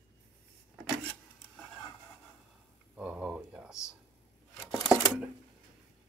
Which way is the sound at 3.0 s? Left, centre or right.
Centre.